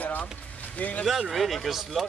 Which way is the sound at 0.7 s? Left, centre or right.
Left.